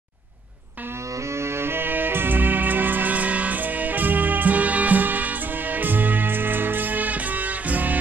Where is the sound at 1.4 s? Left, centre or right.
Right.